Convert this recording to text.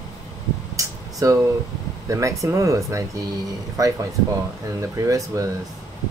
So the maximum was 95.4 and the previous was